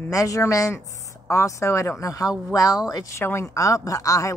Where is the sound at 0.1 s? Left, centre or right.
Left.